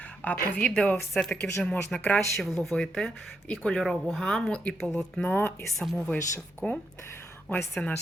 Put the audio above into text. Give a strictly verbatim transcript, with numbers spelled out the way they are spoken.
А по відео все-таки вже можна краще вловити і кольорову гаму, і полотно, і саму вишивку. Ось це наш.